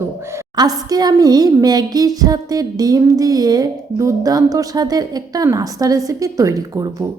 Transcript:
আজকে আমি ম্যাগির সাথে ডিম দিয়ে দুর্দান্ত স্বাদের একটা নাস্তা রেসিপি তৈরি করব।